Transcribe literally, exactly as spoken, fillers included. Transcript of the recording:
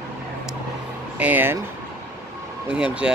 And we have just